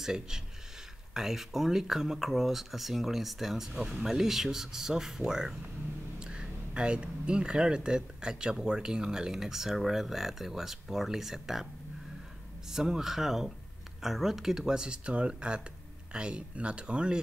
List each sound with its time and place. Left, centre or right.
0.0 s speech: centre
12.6 s speech: centre